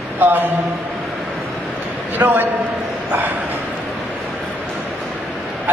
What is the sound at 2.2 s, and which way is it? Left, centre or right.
Speech, right.